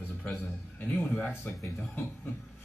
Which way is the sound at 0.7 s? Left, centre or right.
Left.